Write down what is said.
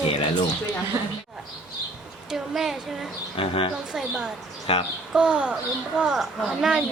เคแล้วลูก เจอแม่ใช่ไหม อ่าฮะ ลองใส่บาตร ครับ ก็ผมก็หันหน้าหนี